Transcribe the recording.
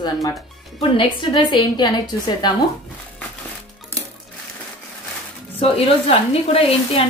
అనమాట. ఇప్పుడు next dress ఏంటి అనేది చూసేద్దాము. సో ఈరోజు అన్ని కూడా ఏంటి అంటే